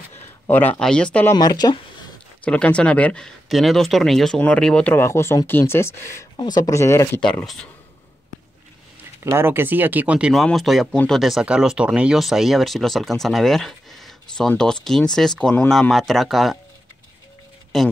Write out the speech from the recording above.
Ahora, ahí está la marcha. Se lo alcanzan a ver. Tiene dos tornillos, uno arriba, otro abajo, son 15. Vamos a proceder a quitarlos. Claro que sí, aquí continuamos. Estoy a punto de sacar los tornillos ahí, a ver si los alcanzan a ver. Son dos 15 con una matraca en